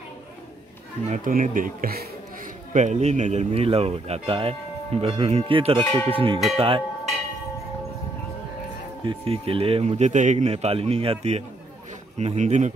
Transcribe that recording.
मैं तो उन्हें देखकर पहली नज़र में ही लव हो जाता है, बस उनकी तरफ से कुछ नहीं होता है किसी के लिए। मुझे तो एक नेपाली नहीं आती है, मैं हिंदी में।